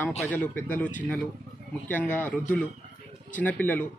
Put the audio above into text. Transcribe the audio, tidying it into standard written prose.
గ్రామ ప్రజలు, పెద్దలు, చిన్నలు, ముఖ్యంగా వృద్ధులు, చిన్నపిల్లలు.